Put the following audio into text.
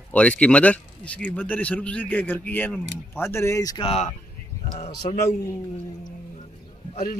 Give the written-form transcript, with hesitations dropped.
और इसकी मदर? इसकी मदर स्वरूप सिंह के घर की है, फादर है इसका सरनाऊ।